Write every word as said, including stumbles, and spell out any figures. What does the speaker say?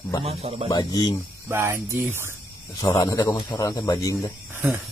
Ba- bajing. Banjing. Sorana teh kumaha sorana teh bajing teh?